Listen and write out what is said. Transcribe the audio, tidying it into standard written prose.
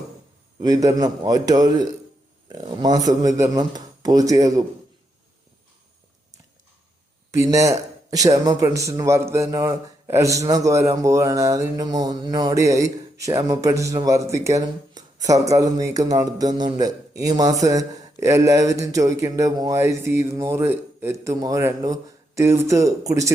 വിതരണം ഒറ്റ ഒരു മാസം വിതരണം പൂർത്തിയാകും. പിന്നെ ക്ഷേമ പെൻഷൻ വർധന, ഇലക്ഷനൊക്കെ വരാൻ പോവുകയാണ്. അതിന് മുന്നോടിയായി ക്ഷേമ പെൻഷൻ വർദ്ധിക്കാനും സർക്കാർ നീക്കം നടത്തുന്നുണ്ട്. ഈ മാസം എല്ലാവരും ചോദിക്കേണ്ടത് 3200 എത്തുമോ, രണ്ടും തീർത്ത് കുടിശ്ശിക.